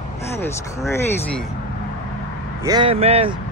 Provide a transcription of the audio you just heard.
That is crazy. Yeah, man.